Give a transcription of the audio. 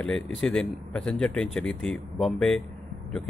पहले इसी दिन पैसेंजर ट्रेन चली थी बॉम्बे, जो कि।